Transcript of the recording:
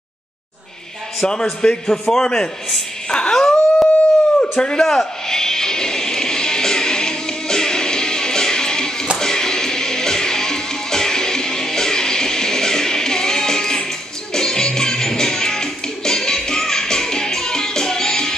Summer's big performance. Ow! Turn it up.